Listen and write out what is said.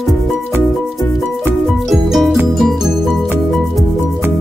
(no speech)